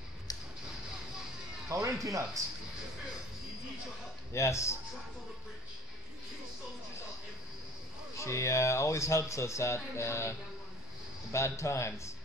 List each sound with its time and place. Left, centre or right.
0.3 s a sound: left
1.7 s speech: right
4.3 s speech: left
8.2 s speech: left
11.3 s speech: left